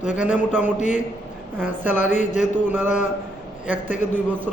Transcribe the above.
তো এখানে মোটামুটি স্যালারি, যেহেতু ওনারা 1 থেকে 2 বছর।